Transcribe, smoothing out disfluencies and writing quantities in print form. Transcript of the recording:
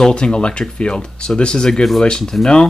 Resulting electric field. So this is a good relation to know.